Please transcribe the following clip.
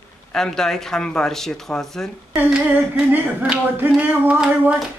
Em dayik hemû barişê dixwazin. Lêkinê firotinê way way.